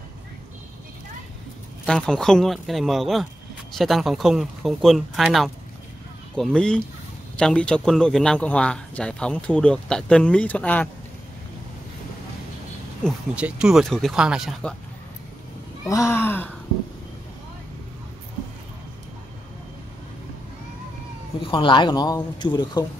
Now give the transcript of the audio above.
Tăng phòng không các bạn, cái này mờ quá. Xe tăng phòng không không quân hai nòng của Mỹ, trang bị cho quân đội Việt Nam Cộng Hòa giải phóng, thu được tại Tân Mỹ, Thuận An. Mình sẽ chui vào thử cái khoang này xem nào các bạn. Wow. Cái khoang lái của nó chui vào được không?